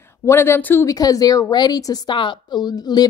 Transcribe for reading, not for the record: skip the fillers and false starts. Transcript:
One of them two, because they're ready to stop living.